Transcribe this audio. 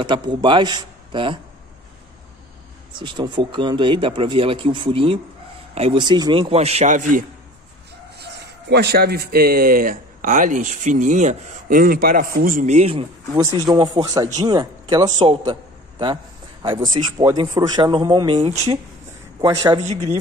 Tá por baixo, tá? Vocês estão focando aí, dá pra ver ela aqui, o furinho. Aí vocês vêm com a chave Allen fininha, um parafuso mesmo, e vocês dão uma forçadinha que ela solta, tá? Aí vocês podem frouxar normalmente com a chave de grifo.